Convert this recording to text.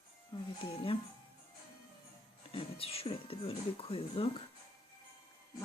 Öyle diyelim. Evet, şuraya da böyle bir koyuluk.